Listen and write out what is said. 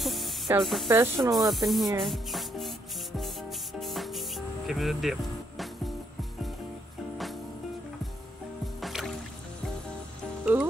Got a professional up in here. Give it a dip. Ooh.